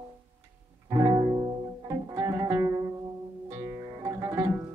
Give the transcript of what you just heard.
(no speech)